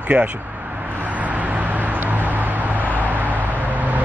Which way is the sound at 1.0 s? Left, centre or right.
Right.